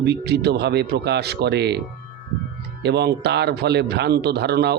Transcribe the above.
বিকৃতভাবে প্রকাশ করে এবং তার ফলে ভ্রান্ত ধারণা।